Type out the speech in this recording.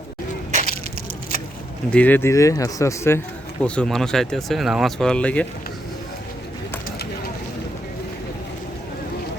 ধীরে ধীরে আস্তে আস্তে প্রচুর মানুষ আইতেছে নামাজ পড়ার লেগে।